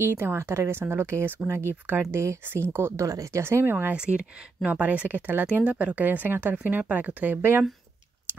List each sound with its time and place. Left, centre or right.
0.0 s speech: right
3.1 s speech: right
3.4 s speech: right
3.9 s speech: centre